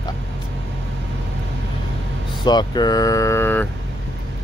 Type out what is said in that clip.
Sucker.